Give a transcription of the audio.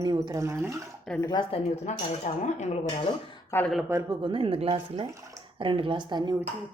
தண்ணி ஊற்றுறேன் நான். 2 கிளாஸ் தண்ணி ஊற்றினா கரெக்டாகும் எங்களுக்கு ஒரு அளவு. 1/4 கிலோ பருப்புக்கு வந்து இந்த கிளாஸில் 2 கிளாஸ் தண்ணி ஊற்றி.